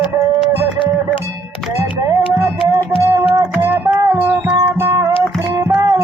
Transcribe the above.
देव जय देव जय देव जय देव जय बाळू मामा हो श्री बाळू.